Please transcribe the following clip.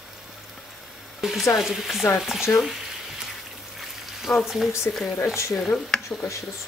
Güzelce bir kızartacağım. Altını yüksek ayara açıyorum. Çok aşırı su.